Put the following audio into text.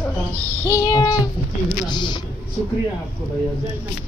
Here. शुक्रिया आपको भैया।